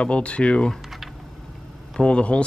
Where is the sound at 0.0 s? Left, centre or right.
Left.